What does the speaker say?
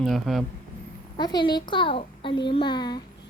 นะครับ แล้วทีนี้ก็เอาอันนี้มา